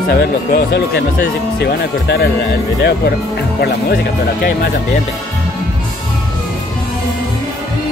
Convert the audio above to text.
A ver los juegos, solo que no sé si van a cortar el video por la música, pero aquí hay más ambiente.